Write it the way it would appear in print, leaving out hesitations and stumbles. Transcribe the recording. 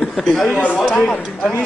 Have you